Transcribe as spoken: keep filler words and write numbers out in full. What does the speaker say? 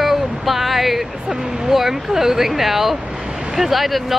Go buy some warm clothing now, because I did not.